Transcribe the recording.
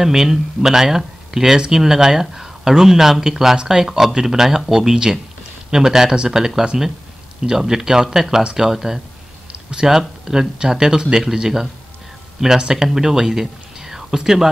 Main बनाया, clear screen लगाया और रूम नाम के क्लास का एक ऑब्जेक्ट बनाया OBJ। मैं बताया था इससे पहले क्लास में जो ऑब्जेक्ट क्या होता है, क्लास क्या होता है, उसे आप अगर चाहते हैं तो उसे देख लीजिएगा, मेरा सेकंड वीडियो वही है। उसके बाद।